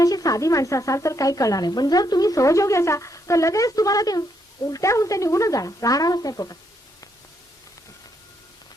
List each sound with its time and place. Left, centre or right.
0.0 s speech: left
1.6 s speech: left